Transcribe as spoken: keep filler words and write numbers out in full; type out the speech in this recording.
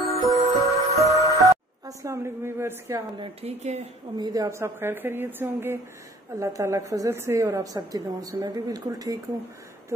अस्सलाम वालेकुम व्यूअर्स, क्या हाल है? ठीक है, उम्मीद है आप सब खैर खैरियत से होंगे। अल्लाह ताला के फजल से और आप सबकी दुआओं से मैं भी बिल्कुल ठीक हूँ। तो।